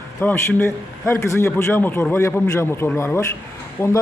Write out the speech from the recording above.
Tamam, şimdi herkesin yapacağı motor var, yapamayacağı motorlar var. Ondan